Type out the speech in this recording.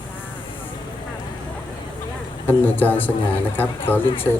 ท่านอาจารย์สง่านะครับ ขอเรียนเชิญ